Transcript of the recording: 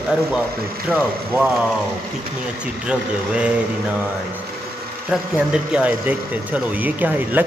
अरे बाप रे, ट्रक, वाह कितनी अच्छी ट्रक है, very nice. Truck के अंदर क्या है देखते हैं, चलो। ये क्या है?